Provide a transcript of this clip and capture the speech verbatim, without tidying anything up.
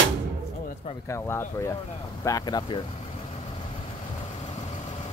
Oh, that's probably kind of loud for you. Back it up here.